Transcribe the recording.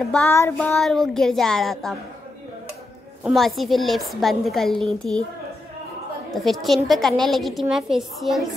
बार बार वो गिर जा रहा था। मौसी फिर लिप्स बंद कर ली थी, तो फिर चिन पे करने लगी थी मैं फेशियल।